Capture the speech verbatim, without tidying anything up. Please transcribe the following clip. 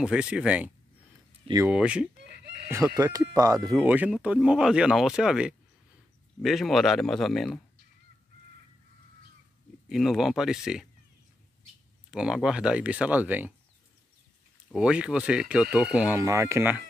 Vamos ver se vem. E hoje eu tô equipado, viu? Hoje eu não tô de mão vazia não, você vai ver. Mesmo horário mais ou menos. E não vão aparecer. Vamos aguardar e ver se elas vêm. Hoje que você que eu tô com uma máquina.